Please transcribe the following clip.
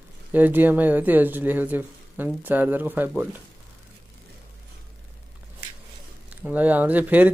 HDMI हो त्यो, HD लेखेको चाहिँ, अनि चार्जरको 5 भोल्ट। ल, हाम्रो चाहिँ फेरि।